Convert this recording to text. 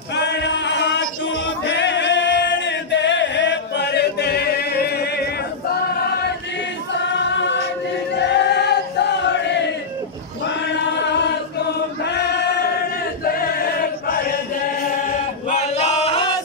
بݨا توں بھیݨ دے پردے۔ اساݙی سانجھ دے توڑی، بݨا توں بھیݨ دے پردے۔ ولا۔